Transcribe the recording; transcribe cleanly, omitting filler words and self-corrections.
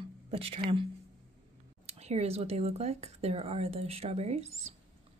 Let's try them. Here is what they look like. There are the strawberries.